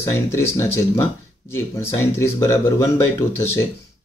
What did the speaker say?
Sign 30ના છેદમાં જી, પણ sign 30 બરાબર 1/2 થશે.